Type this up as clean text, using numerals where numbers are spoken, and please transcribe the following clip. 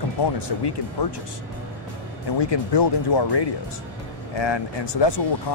Components that we can purchase and we can build into our radios. And so that's what we're